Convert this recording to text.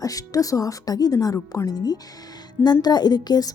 ಅಷ್ಟು ಸಾಫ್ಟಾಗಿ ಇದನ್ನು ರುಬ್ಕೊಂಡಿದ್ದೀನಿ. ನಂತರ ಇದಕ್ಕೆ.